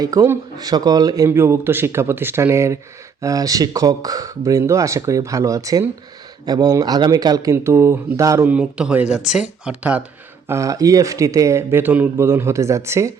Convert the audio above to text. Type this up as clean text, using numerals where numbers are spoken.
আলাইকুম সকল এমপিওভুক্ত শিক্ষা প্রতিষ্ঠানের শিক্ষক বৃন্দ, আশা করি ভালো আছেন। এবং আগামীকাল কিন্তু দ্বার উন্মুক্ত হয়ে যাচ্ছে, অর্থাৎ ইএফটিতে বেতন উদ্বোধন হতে যাচ্ছে।